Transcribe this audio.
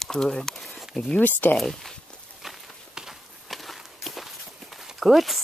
Good. You stay. Good.